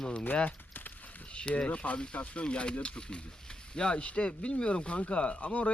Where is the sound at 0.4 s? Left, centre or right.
Left.